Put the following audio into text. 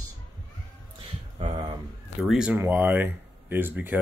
The reason why is because